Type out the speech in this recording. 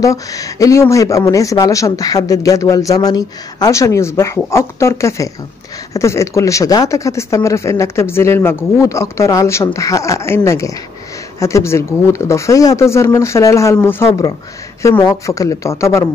اليوم هيبقى مناسب علشان تحدد جدول زمني علشان يصبحوا أكتر كفاءة. هتفقد كل شجاعتك، هتستمر في إنك تبذل المجهود أكتر علشان تحقق النجاح. هتبذل جهود إضافية هتظهر من خلالها المثابرة في مواقفك اللي بتعتبر.